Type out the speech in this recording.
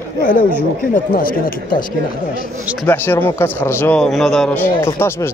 وعلى وجهه كاينه 12، كاينه 13، كاينه 11. شفت البارح شي رموكات خرجوا وما داروش 13 باش.